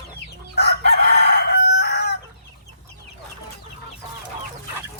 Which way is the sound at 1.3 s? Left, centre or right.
Left.